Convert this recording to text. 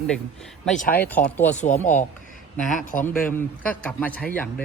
1ไม่ใช้ถอดตัวสวมออกนะฮะของเดิมก็กลับมาใช้อย่างเดิม